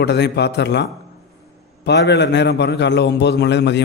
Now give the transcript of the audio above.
கூட்டத்தையும் பார்த்துடலாம். பார்வையாளர் நேரம் பாருங்கள், காலைல 9 மணிலேருந்து மதியம்.